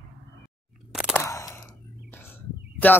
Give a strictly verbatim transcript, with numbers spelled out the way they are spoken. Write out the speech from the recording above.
That's